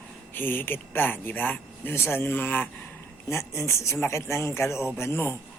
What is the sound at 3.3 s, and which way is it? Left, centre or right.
A man's voice, left.